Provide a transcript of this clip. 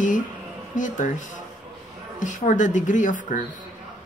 Meters is for the degree of curve.